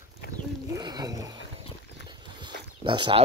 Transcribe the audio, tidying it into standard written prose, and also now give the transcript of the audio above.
Las